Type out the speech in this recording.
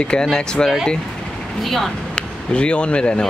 ठीक है, next variety rayon. Rayon में रहने